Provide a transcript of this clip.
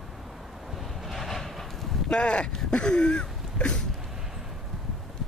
Ne.